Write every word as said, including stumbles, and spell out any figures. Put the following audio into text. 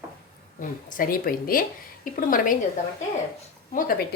సరిపోయింది. ఇప్పుడు మనం ఏం చేద్దామంటే మూత పెట్టి.